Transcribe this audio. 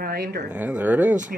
Yeah, there it is.